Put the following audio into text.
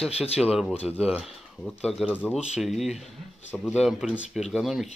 Все тело работает, да. Вот так гораздо лучше. И соблюдаем принципы эргономики.